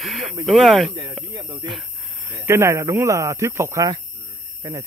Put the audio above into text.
Đúng rồi. Thí nghiệm đầu tiên. Cái này là đúng là thuyết phục ha. Cái này.